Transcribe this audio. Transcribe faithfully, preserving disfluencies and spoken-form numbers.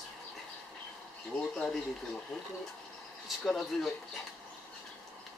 ウォーターリリーというのは本当に力強い。